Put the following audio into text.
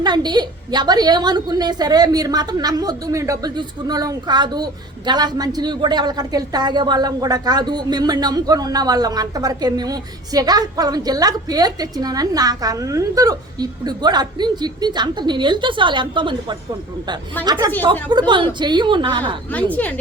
ఉండండి, ఎవరు ఏమనుకున్నా సరే మీరు మాత్రం నమ్మొద్దు. మేము డబ్బులు తీసుకున్న వాళ్ళం కాదు, గలాస్ మంచినీళ్ళు కూడా ఎవరికాడికి వెళ్ళి తాగే వాళ్ళం కూడా కాదు. మిమ్మల్ని నమ్ముకొని ఉన్న వాళ్ళం అంతవరకే. మేము శ్రీకాకుళం జిల్లాకు పేరు తెచ్చినానని నాకు అందరూ ఇప్పుడు కూడా అటు నుంచి ఇటు నుంచి అంత నేను వెళ్తే చాలు ఎంతో మంది పట్టుకుంటుంటారు. అట్లా తప్పుడు పనులు చెయ్యము నాన్న. మంచి అండి.